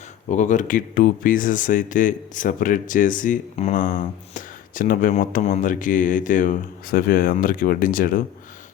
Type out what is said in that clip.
ఒక్కొక్కరికి 2 పీసెస్ అయితే సపరేట్ చేసి మన చిన్నబ్బాయి మొత్తం అందరికీ అయితే అందరికీ వడ్డించాడు.